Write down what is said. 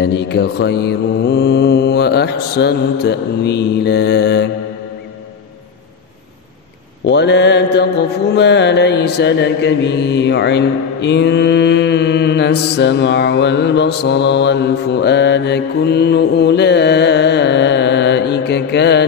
ذلك خير وأحسن تأويلا. ولا تقف ما ليس لك به علم، إن السمع والبصر والفؤاد كل أولئك كان.